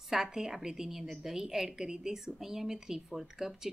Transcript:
સાથે આપણે તેની અંદર દહીં એડ કરી દઈશું. અહીંયા મેં 3/4 કપ.